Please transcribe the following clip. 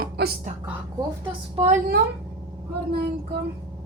Ось така кофта спальна, гарненька.